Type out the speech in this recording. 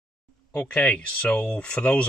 Okay, so for those